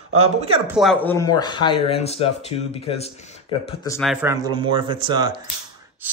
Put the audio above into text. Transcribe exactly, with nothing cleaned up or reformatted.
Uh, but we gotta pull out a little more higher end stuff too, because I gotta put this knife around a little more if it's uh,